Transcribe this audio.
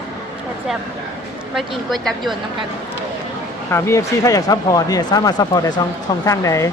แซ่บๆ มากินก๋วยจั๊บญวนนำกัน ถ้ามี FC ถ้าอยาก support เนี่ยสามารถ support ได้ช่องทางใด?